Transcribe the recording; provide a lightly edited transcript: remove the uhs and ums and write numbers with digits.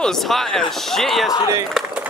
It was hot as shit yesterday.